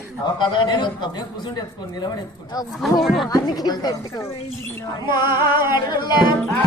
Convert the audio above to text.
నేను కూర్చుంటే ఎత్తుకోను, నిలబడి ఎత్తుకుంటా. అమ్మా అడవిల్లా.